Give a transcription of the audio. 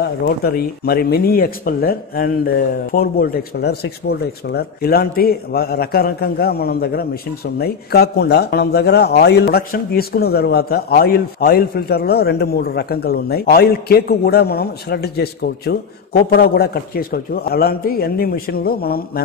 Rotary, మరి mini expeller and 4 bolt expeller, 6 bolt expeller, ఇలాంటి రకరకంగా మనం దగ్గర మిషన్స్ ఉన్నాయి. కాకుండా మనం దగ్గర ఆయిల్ ప్రొడక్షన్ తీసుకున్న తర్వాత ఆయిల్ ఫిల్టర్ లో 2-3 రకంగా ఉన్నాయి. ఆయిల్ కేక్ కూడా మనం ష్రెడ్ చేసుకోవచ్చు, కోపరా కూడా కట్ చేసుకోవచ్చు. అలాంటి అన్ని మిషన్లు మనం.